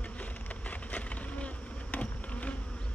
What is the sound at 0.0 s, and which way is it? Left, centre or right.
Insect, left.